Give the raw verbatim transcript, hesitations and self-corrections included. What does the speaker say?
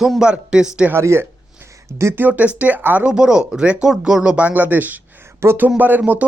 প্রথমবার টেস্টে হারিয়ে। দ্বিতীয় টেস্টে আরও বড় রেকর্ড গড়ল বাংলাদেশ। প্রথমবারের মতো।